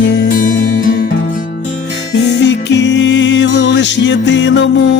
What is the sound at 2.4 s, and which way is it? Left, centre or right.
Music, left.